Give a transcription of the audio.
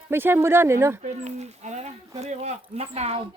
ไม่ใช่โมเดิร์นเนี่ยเนาะ เป็นอะไรนะเขาเรียกว่าน็อกดาวน์